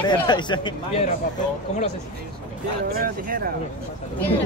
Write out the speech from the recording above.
Piedra, papel. ¿Cómo lo haces? Piedra, tijera.